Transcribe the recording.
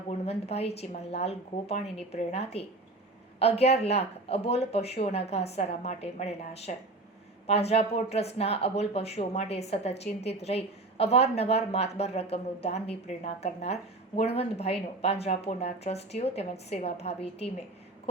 ગુણવંતભાઈ ચિમનલાલ ગોપાણીની પ્રેરણાથી 11 લાખ અબોલ પશુઓના ઘાસચારા માટે મળેલા છે. પાંજરાપોળ ટ્રસ્ટના અબોલ પશુઓ માટે સતત ચિંતિત રહી અવારનવાર માતબર રકમનું દાનની પ્રેરણા કરનાર ગુણવંતભાઈનો પાંજરાપોળના ટ્રસ્ટીઓ તેમજ સેવાભાવી ટીમે.